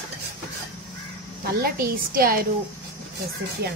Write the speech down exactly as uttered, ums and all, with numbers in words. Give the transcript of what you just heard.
നല്ല ടേസ്റ്റി ആയൊരു റെസിപ്പിയാണ്.